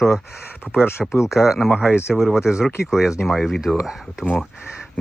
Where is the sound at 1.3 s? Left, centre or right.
Centre.